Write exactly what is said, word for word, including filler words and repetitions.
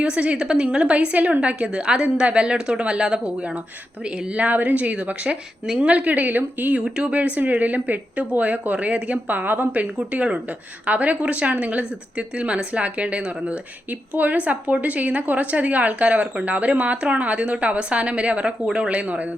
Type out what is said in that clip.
Videos ചെയ്തപ്പോൾ നിങ്ങൾ പൈസയല്ലേ ഉണ്ടാക്കിയത്, അതെന്താ വല്ലയിടത്തോട്ടും വല്ലാതെ പോവുകയാണോ? അപ്പം എല്ലാവരും ചെയ്തു. പക്ഷേ നിങ്ങൾക്കിടയിലും ഈ യൂട്യൂബേഴ്സിന്റെ ഇടയിലും പെട്ടുപോയ കുറേയധികം പാവം പെൺകുട്ടികളുണ്ട്. അവരെക്കുറിച്ചാണ് നിങ്ങൾ സത്യത്തിൽ മനസ്സിലാക്കേണ്ടതെന്ന് പറയുന്നത്. ഇപ്പോഴും സപ്പോർട്ട് ചെയ്യുന്ന കുറച്ചധികം ആൾക്കാർ അവർക്കുണ്ട്. അവർ മാത്രമാണ് ആദ്യം തൊട്ട് അവസാനം വരെ അവരുടെ കൂടെ ഉള്ളതെന്ന് പറയുന്നത്.